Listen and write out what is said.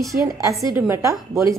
Acid metabolism.